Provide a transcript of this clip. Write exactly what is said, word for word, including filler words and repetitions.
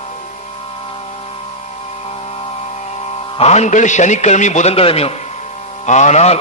ஆண்கள் சனிக்கிழமையும் புதன்கிழமையும். ஆனால்.